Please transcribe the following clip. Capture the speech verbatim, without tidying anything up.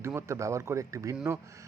বুদ্ধিমত্তা ব্যবহার করে একটি ভিন্ন।